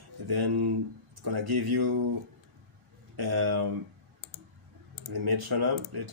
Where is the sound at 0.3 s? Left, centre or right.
Right.